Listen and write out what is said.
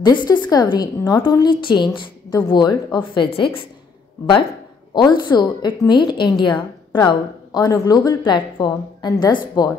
This discovery not only changed the world of physics, but also it made India proud on a global platform and thus brought